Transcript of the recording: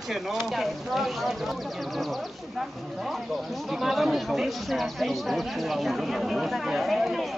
No.